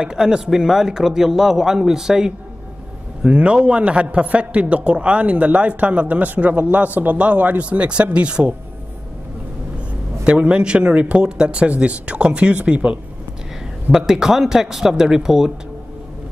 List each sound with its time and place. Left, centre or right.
0.0 s speech: centre
3.3 s a man's voice: right
10.2 s a man's voice: right
13.9 s speech: centre